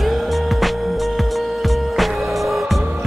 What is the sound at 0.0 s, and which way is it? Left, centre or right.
Music, centre.